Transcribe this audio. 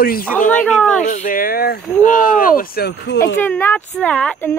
Did you see the lightning bolt up there? Whoa! Oh, that was so cool. And then that's that, and